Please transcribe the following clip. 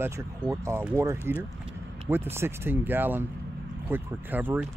Electric water heater with the 16-gallon quick recovery.